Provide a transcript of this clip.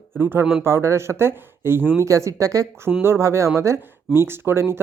Root hormone পাউডারের সাথে এই হিউমিক অ্যাসিডটাকে সুন্দরভাবে আমাদের মিক্সড করে নিতে।